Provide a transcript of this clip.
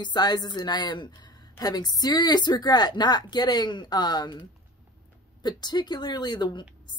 Sizes, and I am having serious regret not getting particularly the